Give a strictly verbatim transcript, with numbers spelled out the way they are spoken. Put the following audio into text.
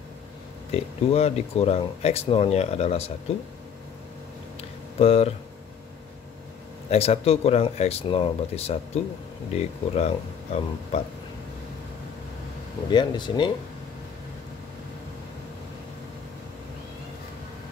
T dua dikurang X nol-nya adalah satu per X satu kurang X nol berarti satu dikurang empat. Kemudian di sini.